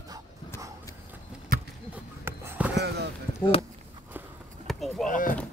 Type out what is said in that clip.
Evet, aferin. Evet.